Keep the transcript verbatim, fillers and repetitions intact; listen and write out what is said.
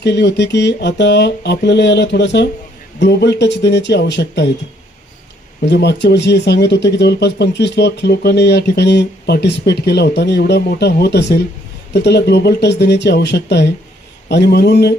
केली होती की आता आपल्याला याला थोडासा ग्लोबल टच देण्याची आवश्यकता आहे. म्हणजे मागच्या वर्षी हे सांगत होते की जवळपास पंचवीस लाख लोकांनी या ठिकाणी पार्टिसिपेट केला होता आणि एवढा मोठा होत असेल तर त्याला ग्लोबल टच देण्याची आवश्यकता आहे आणि म्हणून.